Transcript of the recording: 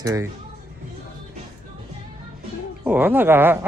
Oh, I like that.